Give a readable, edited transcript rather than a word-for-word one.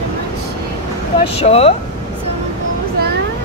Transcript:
Tu achou? Só não vou usar.